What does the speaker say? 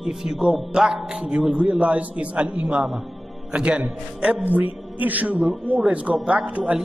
If you go back, you will realize is Al-Imamah. Again, every issue will always go back to Al